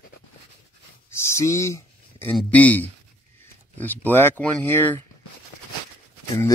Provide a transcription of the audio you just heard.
C and B. This black one here and